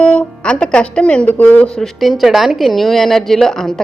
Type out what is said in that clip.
అంత కష్టం ఎందుకు? సృష్టించడానికి న్యూ ఎనర్జీలో అంత